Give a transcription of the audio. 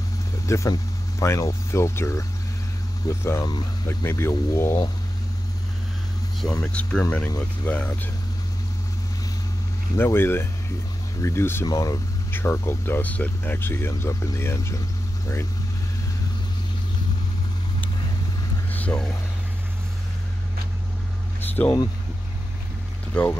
A different final filter with like maybe a wool. So I'm experimenting with that. And that way they reduce the amount of charcoal dust that actually ends up in the engine, right? So still in development.